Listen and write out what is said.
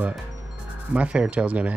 But my Fairtail's gonna